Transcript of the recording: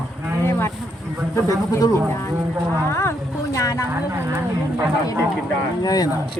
ในวัด เพิ่นเป็นพระพุทธรูป อ๋อปู่ย่านั่งอยู่ข้างเลยอยู่นี่เห็น ไงน่ะ